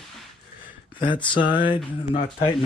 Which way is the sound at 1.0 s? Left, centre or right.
Centre.